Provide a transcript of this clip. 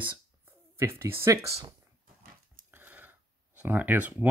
56. So that is